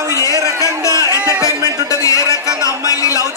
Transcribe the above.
ఏ రకంగా ఎంటర్టైన్మెంట్ ఉంటుంది, ఏ రకంగా అమ్మాయిని లవ్.